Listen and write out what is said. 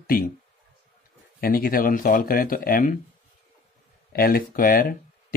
T, यानी कि इसे अगर हम सॉल्व करें तो M L square.